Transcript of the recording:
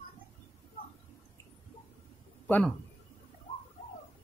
Paano?